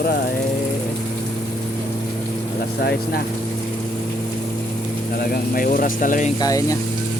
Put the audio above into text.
Eh, alas 6 na. Talagang may oras talaga yung kain niya.